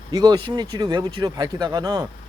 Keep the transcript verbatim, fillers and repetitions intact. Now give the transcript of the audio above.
이거 심리치료, 외부치료 밝히다가는.